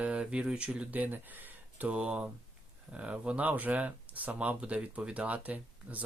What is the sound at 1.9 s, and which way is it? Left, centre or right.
Speech, right.